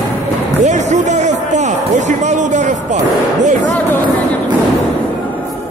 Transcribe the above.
Больше ударов в пах. Очень мало ударов в пах. Больше.